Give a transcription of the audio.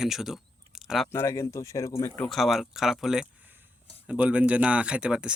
শুধু। আর আপনারা কিন্তু সেরকম একটু খাবার খারাপ হলে বলবেন যে না খাইতে পারতেছি।